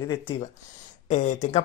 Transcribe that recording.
Directiva tenga.